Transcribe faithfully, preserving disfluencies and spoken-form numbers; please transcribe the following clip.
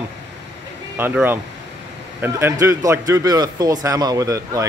Underarm. And, and do like do a bit of Thor's hammer with it, like.